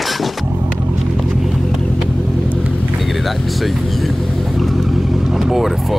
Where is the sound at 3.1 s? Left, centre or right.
Centre.